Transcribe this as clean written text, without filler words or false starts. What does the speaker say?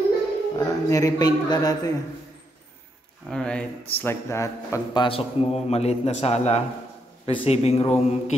Parang nirepaint na dati. Alright, it's like that. Pagpasok mo, maliit na sala, receiving room,